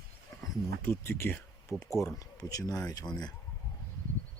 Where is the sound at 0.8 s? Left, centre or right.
Left.